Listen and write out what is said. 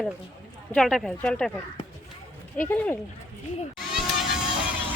জলটা ফেল, জলটা ফেল, এখানে ফেল।